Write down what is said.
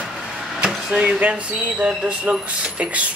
So you can see that this looks